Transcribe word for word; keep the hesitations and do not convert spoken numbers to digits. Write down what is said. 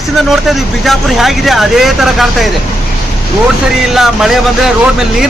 ನೋಡ್ತಾ ಇದೀವಿ, ಬಿಜಾಪುರ ಹೇಗಿದೆ ಅದೇ ತರ ಕಾಣ್ತಾ ಇದೆ. ರೋಡ್ ಸರಿ ಇಲ್ಲ, ಮಳೆ ಬಂದ್ರೆ ರೋಡ್ ಮೇಲೆ ನೀರು.